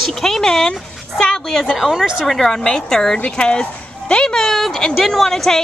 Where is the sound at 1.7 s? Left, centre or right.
Centre.